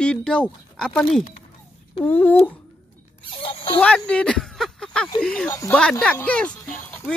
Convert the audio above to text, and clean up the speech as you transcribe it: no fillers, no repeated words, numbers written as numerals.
Wadidaw, apa nih? Wadidaw. Badak guys.